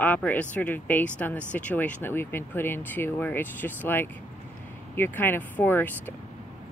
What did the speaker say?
Opera is sort of based on the situation that we've been put into, where it's just like you're kind of forced.